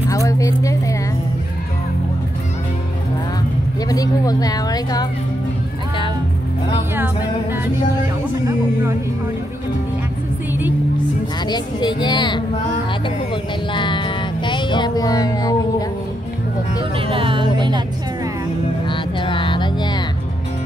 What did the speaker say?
À, quay phim chứ đây nè. À, vậy mình đi khu vực nào đây con? À, bây giờ mình đi chỗ mình đói bụng rồi thì thôi để bây giờ mình đi ăn sushi đi. À, đi ăn sushi nha. Ở trong khu vực này là cái gì đó? Khu vực này là Terra. À, Terra đó nha.